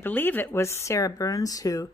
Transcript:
Believe it was Sarah Burns who